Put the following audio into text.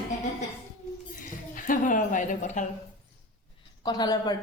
বাইদেউ কঁঠালৰ পাৰ্টি।